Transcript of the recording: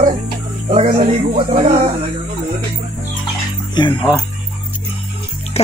Talagang naligo ka talaga. Yan. Oh.